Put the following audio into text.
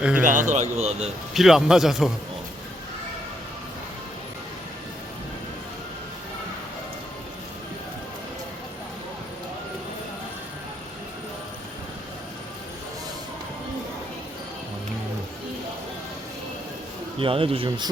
비가 안 와서라기보다는 비를 안 맞아서. 어. 이 안에도 지금.